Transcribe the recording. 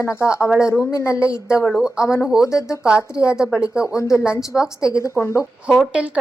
ತನಕ ಅವಳ ರೂಮಿನಲ್ಲೇ ಇದ್ದವಳು ಅವನು ಹೋದದ್ದು ಖಾತ್ರಿಯಾದ ಬಳಿಕ ಒಂದು ಲಂಚ್ ಬಾಕ್ಸ್ ತೆಗೆದುಕೊಂಡು ಹೋಟೆಲ್.